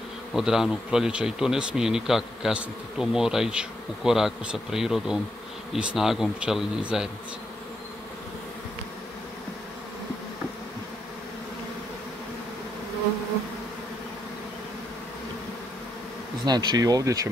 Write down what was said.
Od ranog proljeća i to ne smije nikako kasniti, to mora ići u koraku sa prirodom i snagom pčelinje zajednice. Znači ovdje ćemo